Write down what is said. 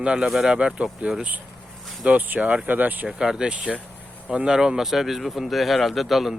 Onlarla beraber topluyoruz. Dostça, arkadaşça, kardeşçe. Onlar olmasa biz bu fındığı herhalde dalında.